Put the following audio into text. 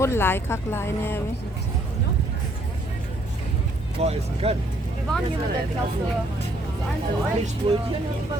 คนหลายคักหลายแน่เว้ย Essen kann. Wir waren hier mit der Klasse. Fischbrötchen.